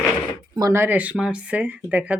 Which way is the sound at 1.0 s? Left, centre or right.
Centre.